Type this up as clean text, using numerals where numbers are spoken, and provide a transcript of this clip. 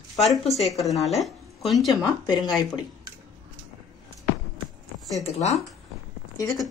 பருப்பு சேர்க்கறதுனால கொஞ்சமாக பெருங்காயப்பொடி சேர்த்துக்கலாம். இதுக்கு